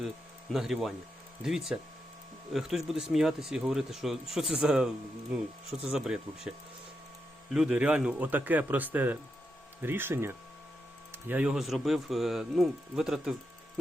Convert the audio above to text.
Нагрівання. Дивіться, хтось буде сміятися і говорити, що це за бред взагалі. Люди, реально, отаке просте рішення. Я його зробив, ну, витратив.